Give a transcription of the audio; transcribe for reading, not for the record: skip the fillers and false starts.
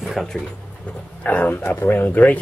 Country up around Greytown.